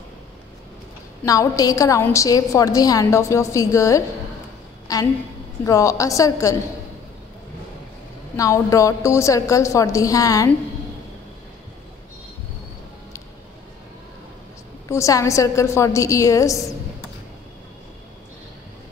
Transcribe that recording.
Now take a round shape for the hand of your figure and draw a circle. Now draw two circles for the hand, two semicircle for the ears.